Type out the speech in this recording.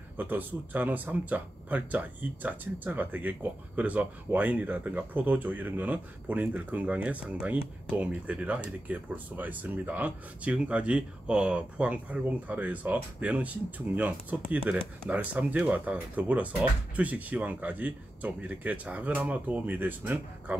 어떤 숫자는 3자, 8자, 2자, 7자가 되겠고, 그래서 와인이라든가 포도주 이런 거는 본인들 건강에 상당히 도움이 되리라 이렇게 볼 수가 있습니다. 지금까지 포항 팔봉타로에서 내는 신축년 소띠들의 날삼재와 더불어서 주식 시황까지 좀 이렇게 작은아마 도움이 됐으면.